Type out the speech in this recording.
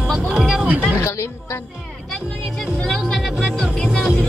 Bagong karon. Kalimtan. Itagno niya siya sa Labrador kinsa si.